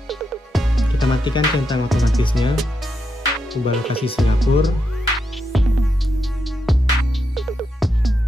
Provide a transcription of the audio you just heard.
Kita matikan centang otomatisnya. Ubah lokasi Singapura.